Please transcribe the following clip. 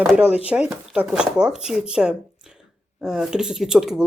Набирали чай також по акції. Це 30% було.